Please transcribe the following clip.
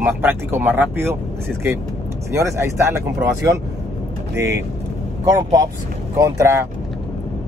Más práctico, más rápido. Así es que, señores, ahí está la comprobación de Corn Pops contra.